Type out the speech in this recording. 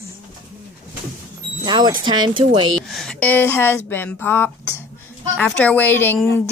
Now it's time to wait. It has been popped. After waiting.